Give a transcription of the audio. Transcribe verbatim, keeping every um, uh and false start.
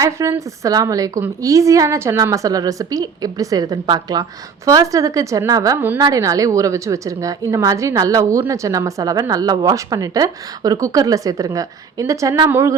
Hi friends, அஸ்ஸலாமு அலைக்கும். ஈஸியான சன்னா மசாலா ரெசிபி எப்படி செய்கிறதுன்னு பார்க்கலாம். ஃபர்ஸ்ட் அதுக்கு சென்னாவை முன்னாடி நாளே ஊற வச்சு வச்சுருங்க. இந்த மாதிரி நல்லா ஊறின சன்னா மசாலாவை நல்லா வாஷ் பண்ணிவிட்டு ஒரு குக்கரில் சேர்த்துருங்க. இந்த சென்னா மூழ்கு.